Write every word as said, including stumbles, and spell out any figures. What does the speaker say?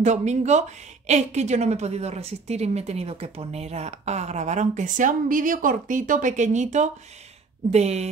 Domingo, es que yo no me he podido resistir y me he tenido que poner a, a grabar, aunque sea un vídeo cortito, pequeñito, de...